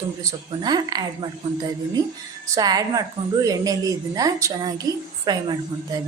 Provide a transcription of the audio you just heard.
ಕೊತ್ತಂಬರಿ ಸೊಪ್ಪನ್ನು ಆ್ಯಡ್ ಮಾಡ್ಕೊತಾ ಇದ್ದೀನಿ. ಸೊ ಆ್ಯಡ್ ಮಾಡಿಕೊಂಡು ಎಣ್ಣೆಯಲ್ಲಿ ಇದನ್ನು ಚೆನ್ನಾಗಿ ಫ್ರೈ ಮಾಡ್ಕೊತಾ ಇದ್ದೀನಿ.